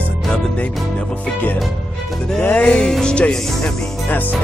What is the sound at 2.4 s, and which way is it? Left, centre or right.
Music, left.